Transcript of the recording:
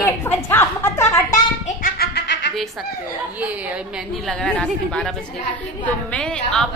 पजामा तो हटा। देख सकते हो ये मेहंदी लग रहा है, रात के 12 बज गए। तो मैं आप।